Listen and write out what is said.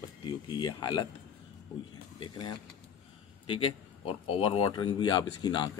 पत्तियों की ये हालत हुई है, देख रहे हैं आप, ठीक है। और ओवर वाटरिंग भी आप इसकी ना करें।